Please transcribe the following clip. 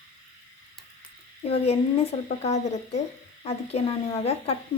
ಇವಾಗ ಎಣ್ಣೆ ಸ್ವಲ್ಪ ಕಾದಿರುತ್ತೆ, ಅದಕ್ಕೆ ನಾನಿವಾಗ ಕಟ್.